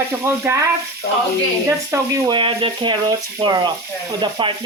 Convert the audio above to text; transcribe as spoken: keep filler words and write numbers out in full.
What you call that? Toge. That's toge with the carrots for, for the partner.